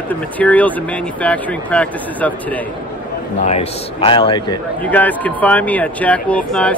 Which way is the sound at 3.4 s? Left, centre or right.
Left.